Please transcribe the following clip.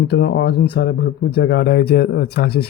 मित्रांनो, अजून साऱ्या भरपूर ज्या गाड्या आहेत, ज्या 400.